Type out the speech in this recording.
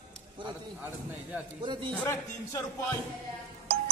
पुरे 300 रुपये.